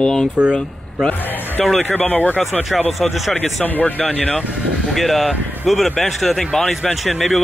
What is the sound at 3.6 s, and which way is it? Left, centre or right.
Speech, left.